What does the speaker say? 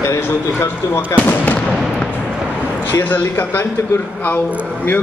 Er eins og út úr hjörtum okkar. Svo ég ætla líka að benda ykkur á mjög.